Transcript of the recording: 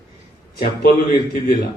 ಚಪ್ಪಲು ಇರ್ತಿದ್ದಿಲ್ಲ.